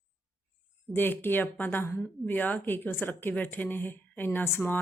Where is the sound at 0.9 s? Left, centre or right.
Left.